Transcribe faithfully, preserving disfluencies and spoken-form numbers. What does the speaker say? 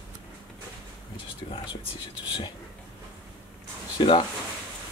Let me just do that so it's easier to see. See that?